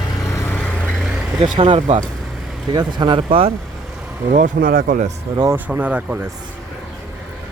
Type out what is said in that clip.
এটা সানারপাড়, ঠিক আছে, সানারপাড় রসনারা কলেজ, রসনারা কলেজ।